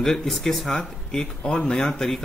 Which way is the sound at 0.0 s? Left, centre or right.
Centre.